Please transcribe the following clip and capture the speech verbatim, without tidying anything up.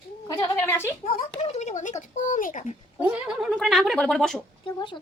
হয়েছে বাবা, আমি আসি। No, no, no, no, makeup. Oh, makeup. করে না করে বলো, বলো বসো।